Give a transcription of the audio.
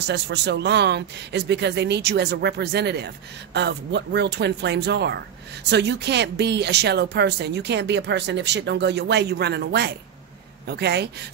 For so long is because they need you as a representative of what real twin flames are. So you can't be a shallow person. You can't be a person if shit don't go your way, you running away. Okay?